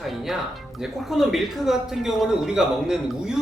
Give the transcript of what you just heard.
차이냐? 이제 코코넛 밀크 같은 경우는 우리가 먹는 우유.